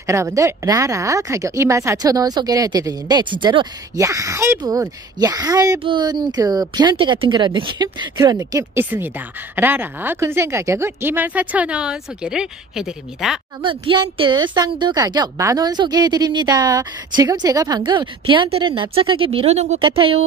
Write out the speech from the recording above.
여러분들 라라 가격 24,000원 소개를 해드리는데 진짜로 얇은 그 비안트 같은 그런 느낌 있습니다. 라라 군생 가격은 24,000원 소개를 해드립니다. 다음은 비안트 쌍두 가격 10,000원 소개해드립니다. 지금 제가 방금 비안트를 납작하게 밀어놓은 것 같아요.